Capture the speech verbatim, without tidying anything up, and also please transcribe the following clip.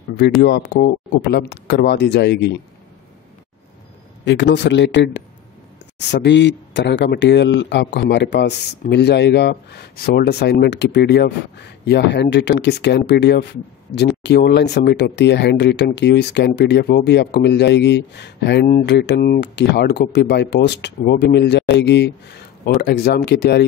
Video आपको उपलब्ध करवा दी जाएगी। इग्नू से रिलेटेड सभी तरह का मटेरियल आपको हमारे पास मिल जाएगा। सोल्ड असाइनमेंट की P D F या हैंड रिटन की scan P D F, जिनकी ऑनलाइन सबमिट होती है, हैंड रिटन की हुई scan P D F वो भी आपको मिल जाएगी। हैंड रिटन की hard copy by post वो भी मिल जाएगी। और एग्ज़ाम की तैयारी।